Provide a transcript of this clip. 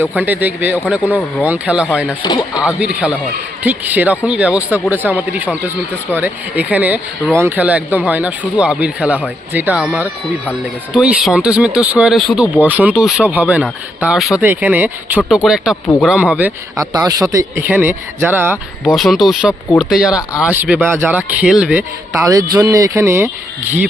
ওখানটায় দেখবে ওখানে কোনো রং খেলা হয় না, শুধু আবির খেলা হয়। ঠিক সেরকমই ব্যবস্থা করেছে আমাদের এই সন্তোষ মিত্র স্কোয়ারে। এখানে রং খেলা একদম হয় না, শুধু আবির খেলা হয়, যেটা আমার খুবই ভালো লেগেছে। তো এই সন্তোষ মিত্র স্কোয়ারে শুধু বসন্ত উৎসব হবে না, তার সাথে এখানে ছোট্ট করে একটা প্রোগ্রাম হবে। আর তার সাথে এখানে যারা বসন্ত উৎসব করতে যারা আসবে বা যারা খেলবে তাদের জন্য এখানে ঘি।